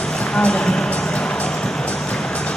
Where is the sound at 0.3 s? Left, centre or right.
Centre.